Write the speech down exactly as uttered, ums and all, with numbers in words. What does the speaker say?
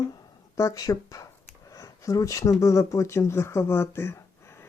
Так, щоб зручно було потім заховати.